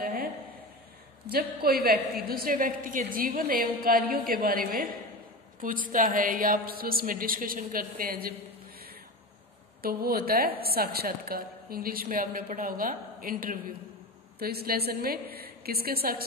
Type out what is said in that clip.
है जब कोई व्यक्ति दूसरे व्यक्ति के जीवन एवं कार्यों के बारे में पूछता है या आपस में डिस्कशन करते हैं जब, तो वो होता है साक्षात्कार। इंग्लिश में आपने पढ़ा होगा इंटरव्यू। तो इस लेसन में किसके साक्षात्कार?